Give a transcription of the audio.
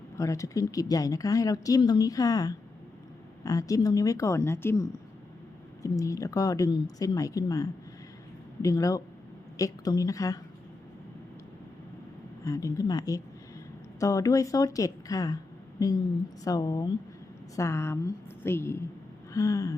พอเราจะขึ้นกลีบใหญ่นะคะ ให้เราจิ้มตรงนี้ค่ะ จิ้มตรงนี้ไว้ก่อนนะ จิ้ม จิ้มนี้แล้วก็ดึงเส้นไหมขึ้นมา ดึงแล้ว X ตรงนี้นะคะ ดึงขึ้นมา X ต่อด้วยโซ่7ค่ะ1 2 3 4 5